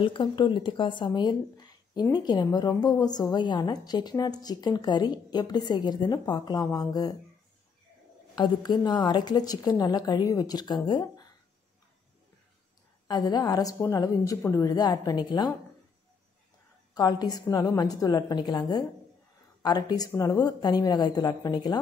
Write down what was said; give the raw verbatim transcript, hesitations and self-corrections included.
Welcome to Lithika சமையல். இன்றைக்கி நம்ம ரொம்பவும் சுவையான செட்டிநாடு சிக்கன் கறி எப்படி செய்கிறதுன்னு பார்க்கலாம் வாங்க. அதுக்கு நான் அரை கிலோ சிக்கன் நல்லா கழுவி வச்சுருக்கேங்க. அதில் அரை ஸ்பூன் அளவு இஞ்சி பூண்டு விழுது ஆட் பண்ணிக்கலாம். கால் டீஸ்பூன் அளவு மஞ்சள் தூள் ஆட் பண்ணிக்கலாங்க. அரை டீஸ்பூன் அளவு தனி மிளகாய் தூள் ஆட் பண்ணிக்கலாம்.